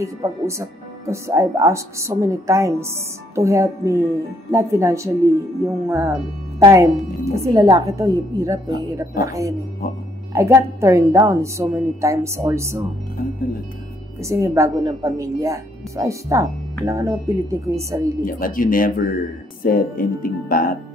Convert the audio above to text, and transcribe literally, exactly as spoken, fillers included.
Nakikipag-usap because I've asked so many times to help me, not financially, yung um, time. Kasi lalaki to, hirap eh, hirap laki yan eh. Oo. I got turned down so many times also. Ah, talaga. Kasi may bago ng pamilya. So I stopped. Kailangan naman pilitin ko yung sarili Yeah, but you never said anything bad.